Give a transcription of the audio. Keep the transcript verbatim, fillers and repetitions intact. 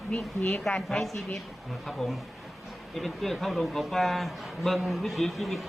วิถีการใช้ชีวิต นะครับผม Adventure เข้าดงเขาป่าเบิงวิถีชีวิต